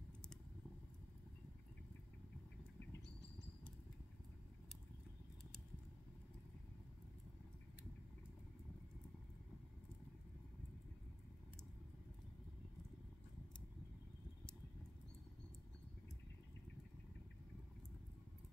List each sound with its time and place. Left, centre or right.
2.9 s bird: left